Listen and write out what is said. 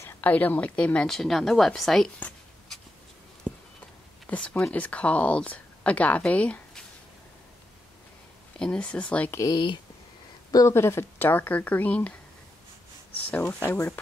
item like they mentioned on the website. This one is called Agave, and this is like a little bit of a darker green. So if I were to